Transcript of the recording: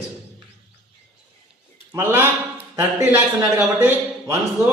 మళ్ళా 30 ల్యాక్స్ అన్నాడు కాబట్టి వన్స్.